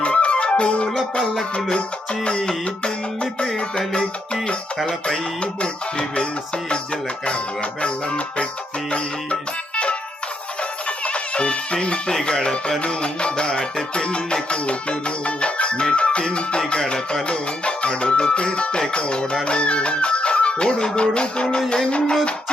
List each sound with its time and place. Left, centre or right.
0.0 s music: left
2.6 s music: left
4.9 s speech: centre
5.5 s music: left
12.2 s speech: left
12.8 s music: left